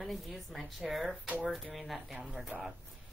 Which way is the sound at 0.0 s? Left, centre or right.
Centre.